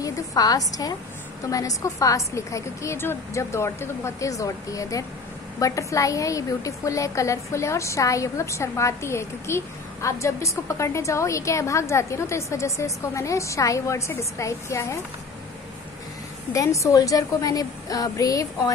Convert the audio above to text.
ये तो फास्ट है तो मैंने इसको फास्ट लिखा है क्योंकि ये जो जब दौड़ती है तो बहुत तेज़ दौड़ती है। Then butterfly है, ये ब्यूटीफुल है, कलरफुल है और शाई है, मतलब शर्माती है क्योंकि आप जब भी इसको पकड़ने जाओ ये क्या है, भाग जाती है ना, तो इस वजह से इसको मैंने शाई वर्ड से डिस्क्राइब किया है। Then soldier को मैंने ब्रेव।